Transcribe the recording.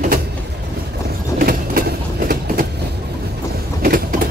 (no speech)